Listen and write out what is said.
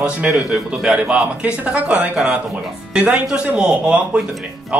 しめるということであれば、決して高くはないかなと思います。デザインとしても、ワンポイントでね、青